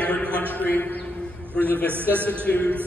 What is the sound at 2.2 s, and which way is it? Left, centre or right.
Speech, left.